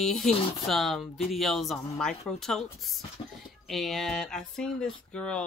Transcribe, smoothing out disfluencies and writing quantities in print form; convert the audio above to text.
Some videos on micrototes, and I seen this girl.